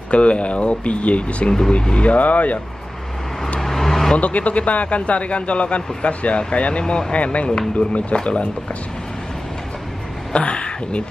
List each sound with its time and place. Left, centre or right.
0.1 s speech: left
2.1 s speech: left
3.6 s vehicle: centre
4.2 s speech: left
6.8 s speech: left
7.7 s speech: left
10.4 s speech: left